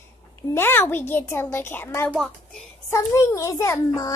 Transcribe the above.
Now we get to look at my wall. Something isn't mine.